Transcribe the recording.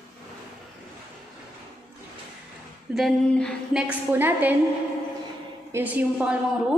Then, next po natin is yung pangalawang room.